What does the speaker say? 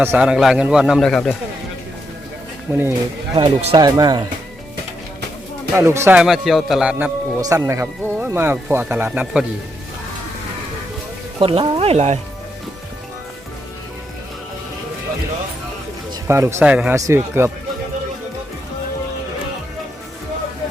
าษานักลาเงินว่านน้ำนะครับเด้อ มื้อนี้พาลูกชายมา พาลูกชายมาเที่ยวตลาดนัดโอสั้นนะครับโอ้ยมาพอตลาดนัดพอดี คนหลายหลาย พาลูกชายไปหาซื้อเกือบ